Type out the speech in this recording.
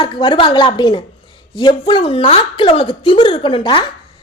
வருவாங்களா அப்படின்னு. எவ்வளவு நாக்கில் உனக்கு திமிரு இருக்கணும்டா.